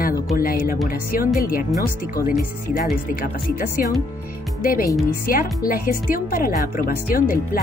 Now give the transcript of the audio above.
Con la elaboración del diagnóstico de necesidades de capacitación, debe iniciar la gestión para la aprobación del plan.